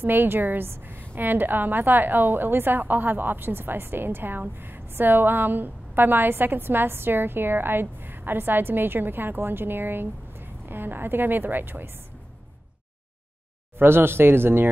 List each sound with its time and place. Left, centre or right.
0.0 s a woman's voice: right
13.7 s a woman's voice: right